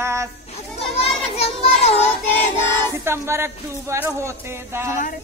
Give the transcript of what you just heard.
10। अक्टूबर दिसंबर होते 10। सितंबर अक्टूबर होते 10।